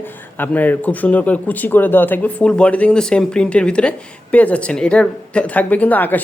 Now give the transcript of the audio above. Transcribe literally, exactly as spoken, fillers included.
আপনার খুব সুন্দর করে কুচি করে দেওয়া থাকবে। ফুল বডিতে কিন্তু সেম প্রিন্টের ভিতরে পেয়ে যাচ্ছেন। এটার থাকবে কিন্তু আকাশ।